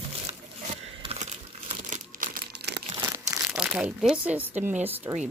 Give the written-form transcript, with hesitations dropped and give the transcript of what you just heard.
Okay, this is the mystery